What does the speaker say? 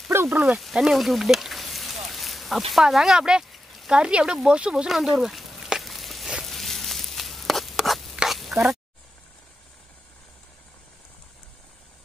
அப்படியே விட்டுருணுங்க. தண்ணியை ஊற்றி விட்டுட்டு அப்பா தாங்க அப்படியே கறி அப்படியே பொசு பொசுன்னு வந்து வருங்க. கரெக்ட்.